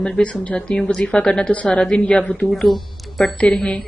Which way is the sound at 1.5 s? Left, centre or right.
Left.